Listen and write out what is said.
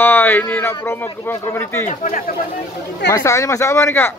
Ini nak promo kebun komuniti. Masaknya masak apa ni, Kak?